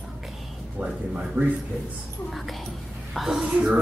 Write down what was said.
Okay. Like in my briefcase. Okay. But sure.